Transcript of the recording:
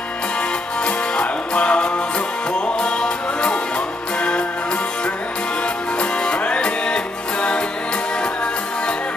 I was a poor one man stranger, riding again.